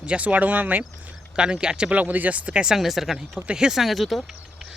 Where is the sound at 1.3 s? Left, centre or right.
Centre.